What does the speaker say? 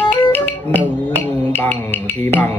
Nâng bằng thì bằng.